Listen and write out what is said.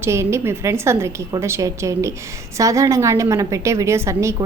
చేయండి, మీ ఫ్రెండ్స్ అందరికీ కూడా షేర్ చేయండి. సాధారణంగా అండి మనం పెట్టే వీడియోస్ అన్నీ కూడా.